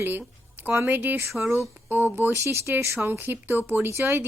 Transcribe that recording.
কমেডির স্বরূপ ও বৈশিষ্ট্যের সংক্ষিপ্ত পরিচয়।